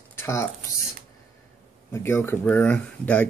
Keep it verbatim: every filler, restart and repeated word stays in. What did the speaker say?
Topps Miguel Cabrera die.